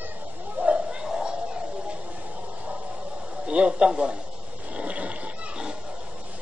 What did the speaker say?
ये उत्तम गुण है।